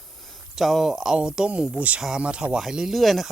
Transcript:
จะเอาโต๊ะหมู่บูชามาถวายเรื่อยๆนะครับ